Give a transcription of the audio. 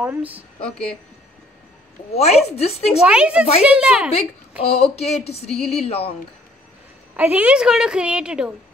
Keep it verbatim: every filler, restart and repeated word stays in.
Bombs. Okay. Why is this thing? Why is it still why is it so there? big? Oh, okay, it is really long. I think it's going to create a dome.